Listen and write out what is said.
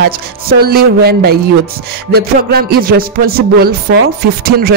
Solely run by youths. The program is responsible for 15.